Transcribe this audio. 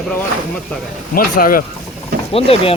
मतसागर. कोणतं बियाणं?